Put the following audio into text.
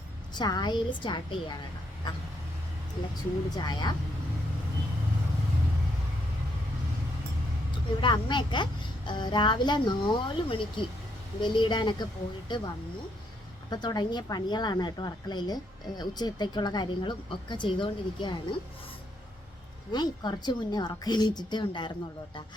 ചായയിൽ സ്റ്റാർട്ട് ചെയ്യാണ് കേട്ടോ. നല്ല ചൂട് ചായ. അപ്പോൾ ഇവിടെ അമ്മയൊക്കെ രാവിലെ 4 മണിക്ക് ബലിയിടാനൊക്കെ പോയിട്ട് വന്നു. അപ്പോൾ തുടങ്ങിയ പണികളാണ് കേട്ടോ അടുക്കളയിൽ. ഉച്ചത്തേക്കുള്ള കാര്യങ്ങളും ഒക്കെ ചെയ്തുകൊണ്ടിരിക്കുകയാണ്. ഞാൻ കുറച്ച് മുന്നേ ഉറക്കം എണീറ്റിട്ടേ ഉണ്ടായിരുന്നുള്ളൂ കേട്ടോ.